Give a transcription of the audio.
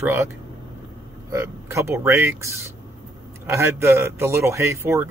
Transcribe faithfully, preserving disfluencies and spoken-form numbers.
Truck, a couple rakes. I had the, the little hay fork.